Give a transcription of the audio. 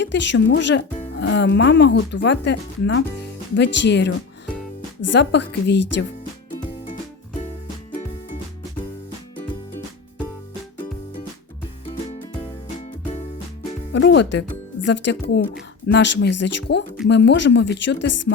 Що може мама готувати на вечерю. Запах квітів. Ротик. Завдяки нашому язичку ми можемо відчути смак.